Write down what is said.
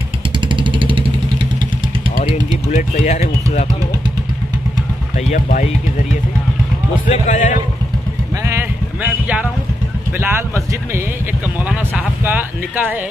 और ये उनकी बुलेट तैयार है मुफ्ती साहब की, तैयब भाई के ज़रिए से। मुफ्ती साहब कहाँ जा रहे हो? मैं अभी जा रहा हूँ बिलाल मस्जिद में, एक मौलाना साहब का निकाह है।